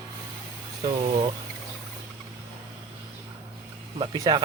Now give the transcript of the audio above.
So, mapisa.